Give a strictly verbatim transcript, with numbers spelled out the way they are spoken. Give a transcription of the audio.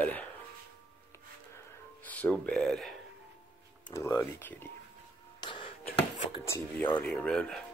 So bad. I love you, kitty. Turn the fucking T V on here, man.